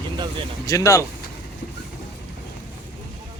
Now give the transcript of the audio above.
Jindal.